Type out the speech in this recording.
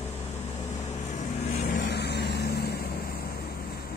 (no speech)